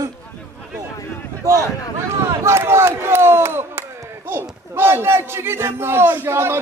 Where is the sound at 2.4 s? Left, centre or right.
Right.